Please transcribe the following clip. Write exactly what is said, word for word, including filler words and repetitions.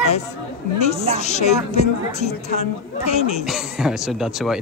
As misshapen titan penis. So that's why.